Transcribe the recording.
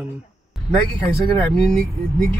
Maggi खाइसकेर हामी निक्ल्यौँ।